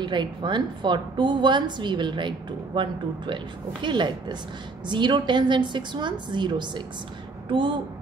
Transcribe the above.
Write 1. For 2 ones we will write 2, 1, 2, 12. Okay, like this. 0 tens and 6 ones, 0 6. 2.